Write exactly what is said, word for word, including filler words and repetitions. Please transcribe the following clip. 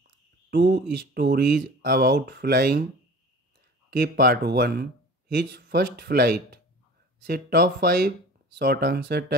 Two stories about flying के part one His First Flight से top five short answer.